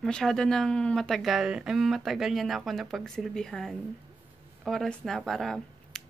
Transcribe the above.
Masyado nang matagal. Ay, matagal niya na ako napagsilbihan. Oras na para